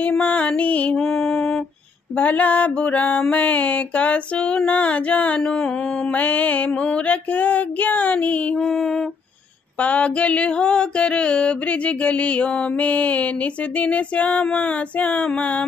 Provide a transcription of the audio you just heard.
अभिमानी हूँ। भला बुरा मैं कासु ना जानूं, मैं मूर्ख अज्ञानी हूँ। पागल होकर ब्रिज गलियों में निस दिन श्यामा श्यामा।